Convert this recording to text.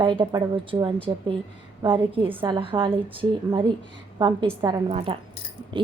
బయటపడవచ్చు అని చెప్పి వారికి సలహాలు ఇచ్చి మరి పంపిస్తారనమాట.